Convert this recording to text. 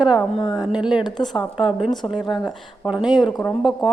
நெல் எடுத்து சாப்பிட்டா அப்படின்னு சொல்லிடுறாங்க. உடனே இவருக்கு ரொம்ப கோபம்.